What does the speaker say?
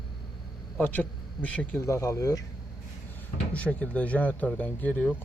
Açık bir şekilde kalıyor. Bu şekilde jeneratörden geliyor.